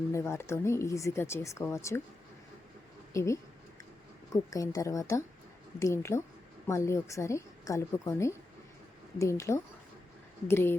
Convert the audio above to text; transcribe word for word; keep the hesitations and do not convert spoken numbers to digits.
ఉండే వాటితోనే ఈజీగా చేసుకోవచ్చు. ఇవి కుక్ అయిన తర్వాత దీంట్లో మళ్ళీ ఒకసారి కలుపుకొని దీంట్లో గ్రేవీ.